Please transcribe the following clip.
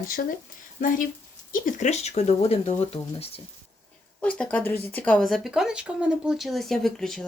Зменшили нагрів і під кришечкою доводимо до готовності. Ось така, друзі, цікава запіканочка в мене вийшла. Я виключила.